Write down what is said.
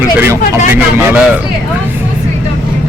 தெரியும் அப்படிங்கிறதுனால.